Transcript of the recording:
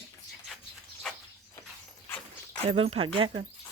ไปเบิ่งผักแยกกัน